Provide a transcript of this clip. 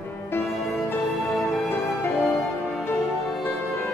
(no speech)